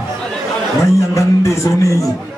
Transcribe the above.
Mayanga ndezone.